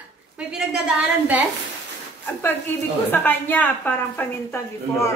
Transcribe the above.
May pinagdadaanan, Bes? Ang pag-ibig ko sa kanya, parang paminta before.